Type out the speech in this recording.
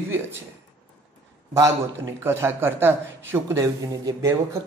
દિવ્ય છે. ભાગવતની કથા કરતા શુકદેવજીને જે બે વખત